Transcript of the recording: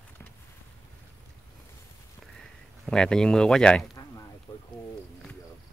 Ngày tự nhiên mưa quá trời.